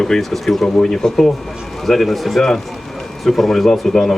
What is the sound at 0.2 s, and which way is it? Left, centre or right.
Speech, centre.